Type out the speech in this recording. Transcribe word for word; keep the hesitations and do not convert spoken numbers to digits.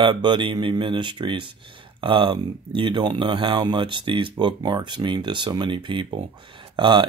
Buddy and Me Ministries. Um, you don't know how much these bookmarks mean to so many people. Uh,